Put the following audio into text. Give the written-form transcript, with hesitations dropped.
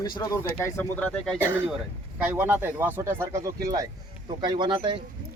मिश्रदुर्ग आहे, काही समुद्रात आहे, काही जमिनीवर आहे, काही वनात आहेत. वासोट्यासारखा जो किल्ला आहे तो काही वनात आहे.